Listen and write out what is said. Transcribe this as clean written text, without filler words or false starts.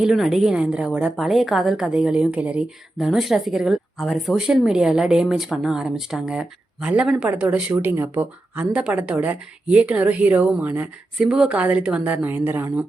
மேலும் நடிகை நயன்தாராவோட பழைய காதல் கதைகளையும் கிளறி தனுஷ் ரசிகர்கள் அவர் சோஷியல் மீடியால டேமேஜ் பண்ண ஆரம்பிச்சிட்டாங்க. வல்லவன் படத்தோட ஷூட்டிங் அப்போ அந்த படத்தோட இயக்குனரும் ஹீரோவுமான சிம்புவை காதலித்து வந்தார் நயன்தாரானும்.